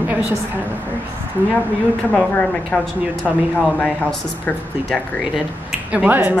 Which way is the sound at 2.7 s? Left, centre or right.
Centre.